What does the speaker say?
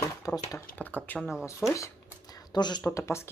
Просто подкопченый лосось. Тоже что-то по скидке.